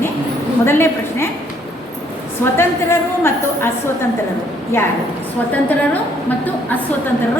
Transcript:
ಮೊದಲನೇ ಪ್ರಶ್ನೆ, ಸ್ವತಂತ್ರರು ಮತ್ತು ಅಸ್ವತಂತ್ರರು ಯಾರು? ಸ್ವತಂತ್ರರು ಮತ್ತು ಅಸ್ವತಂತ್ರರು.